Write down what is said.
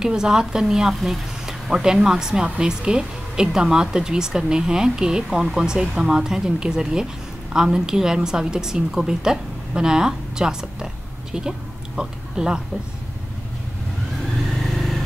की वजाहत करनी है आपने और 10 मार्क्स में आपने इसके इक़दामात तजवीज़ करने हैं कि कौन कौन से इक़दामात हैं जिनके ज़रिए आमदन की गैर मसावी तक़सीम को बेहतर बनाया जा सकता है। ठीक है, ओके, अल्लाह हाफ़िज़।